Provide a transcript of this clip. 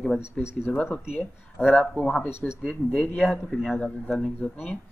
के बाद स्पेस की ज़रूरत होती है। अगर आपको वहाँ पे स्पेस दे दिया है तो फिर यहाँ डालने की ज़रूरत नहीं है।